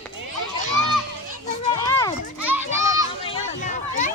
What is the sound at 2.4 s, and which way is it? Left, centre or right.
Children playing, centre.